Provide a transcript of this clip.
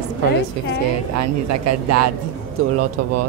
Carlos 50th, and he's like a dad to a lot of us.